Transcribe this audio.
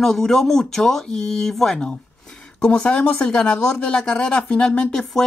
No duró mucho y bueno, como sabemos, el ganador de la carrera finalmente fue